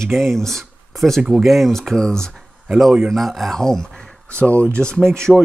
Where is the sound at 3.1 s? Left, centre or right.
Centre.